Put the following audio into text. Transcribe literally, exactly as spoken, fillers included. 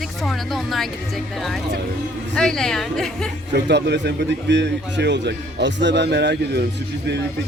Sonra da onlar gidecekler artık. Öyle yani. Çok tatlı ve sempatik bir şey olacak. Aslında ben merak ediyorum. Sürpriz bir evlilik.